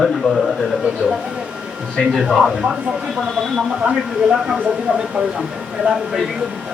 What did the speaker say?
நம்ம அதில் கொஞ்சம் செஞ்சு பார்க்கணும். பார்த்து சப்ஸ்கிரைப் பண்ண பண்ண நம்ம கான்டாக்ட் எல்லாருக்கும் அந்த சப்ஜெக்ட் அப்டேட் பண்ணிடலாம் எல்லாருக்கும்.